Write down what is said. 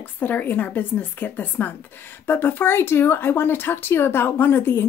That are in our business kit this month. But before I do, I want to talk to you about one of the